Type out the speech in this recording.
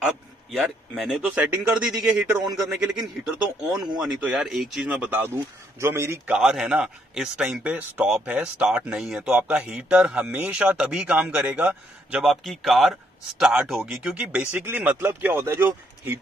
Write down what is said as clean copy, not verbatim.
अब यार मैंने तो सेटिंग कर दी थी कि हीटर ऑन करने के, लेकिन हीटर तो ऑन हुआ नहीं। तो यार एक चीज मैं बता दूं, जो मेरी कार है ना इस टाइम पे स्टॉप है, स्टार्ट नहीं है। तो आपका हीटर हमेशा तभी काम करेगा जब आपकी कार स्टार्ट होगी, क्योंकि बेसिकली मतलब क्या होता है, जो हीटर